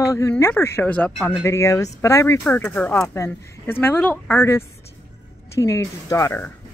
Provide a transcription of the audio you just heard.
Who never shows up on the videos, but I refer to her often, is my little artist teenage daughter.